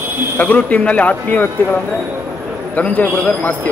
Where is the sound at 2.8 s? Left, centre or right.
Left.